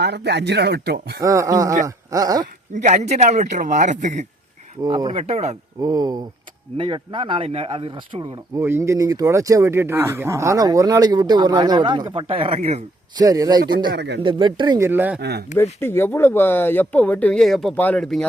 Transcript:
வாரத்துக்கு 5 நாள் வெட்டுவோம். ஆ ஆ ஆ ஆ ஆ இங்க 5 நாள் வெட்டுறோம் வாரத்துக்கு. அப்படி வெட்டக்கூடாது. இன்னைக்கு வெட்டினா நாளை அது ரெஸ்ட் கொடுக்கணும். ஓ, இங்கே நீங்கள் தொடர்ச்சியாக வெட்டிட்டு இருக்கீங்க. ஆனால் ஒரு நாளைக்கு விட்டு ஒரு நாள் தான் வெட்டணும். இங்க பட்டா இறங்குறது. சரி, ரைட். இந்த வெட்டுறீங்கல்ல, வெட்டி எவ்வளோ, எப்போ வெட்டுவீங்க, எப்போ பால் எடுப்பீங்க?